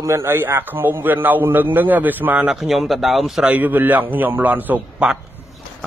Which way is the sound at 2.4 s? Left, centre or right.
Centre.